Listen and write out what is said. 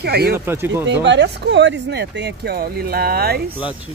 Aqui, ó, e tem várias cores, né? Tem aqui, ó, lilás.